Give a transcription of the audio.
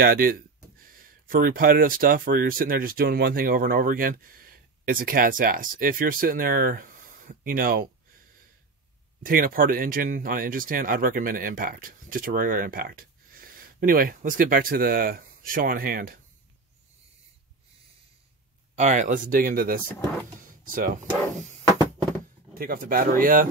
Yeah, dude, for repetitive stuff where you're sitting there just doing one thing over and over again, it's a cat's ass. If you're sitting there, you know, taking apart an engine on an engine stand, I'd recommend an impact, just a regular impact. Anyway, let's get back to the show on hand. All right, let's dig into this. So, take off the battery.